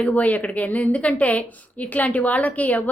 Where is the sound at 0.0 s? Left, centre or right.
Left.